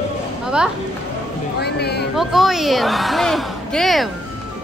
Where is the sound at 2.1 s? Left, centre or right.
Centre.